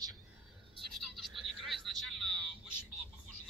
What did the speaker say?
Суть в том, что игра изначально очень была похожа.